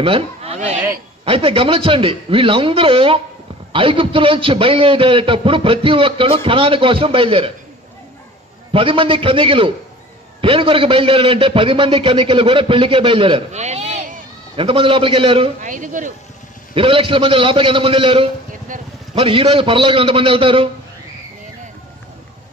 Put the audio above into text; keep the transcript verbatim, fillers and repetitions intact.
ఆమేన్. అయితే గమనించండి, వీళ్ళందరూ ఐగుప్తులోంచి బయలుదేరేటప్పుడు ప్రతి ఒక్కరు కనాను కోసం బయలుదేరారు. పది మంది కన్యకలు దేని కొరకు బయలుదేరారంటే పది మంది కన్యకలు కూడా పెళ్లికే బయలుదేరారు. ఎంతమంది లోపలికి వెళ్ళారు? ఐదుగురు. ఇరవై లక్షల మంది లోపలికి ఎంతమంది వెళ్ళారు? ఇద్దరు. మరి ఈ రోజు పరలోకం ఎంతమంది వెళ్తారు?